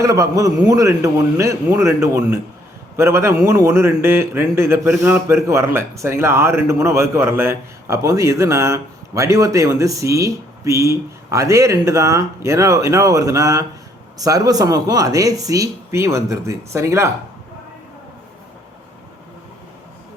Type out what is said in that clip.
பார்க்கும்போது 3 2 1 3 2 1. பிறகு பார்த்தா 3 1 2 2. இதை பெருக்குனால பெருக்கு வரல. சரிங்களா? 6 2 3 வகுக்க வரல. அப்போ வந்து எதுனா வடிவத்தை வந்து சி பி அதே 2 தான். என்னவா வருதுன்னா சர்வசமக்கும் அதே சி பி வந்துடுது. சரிங்களா?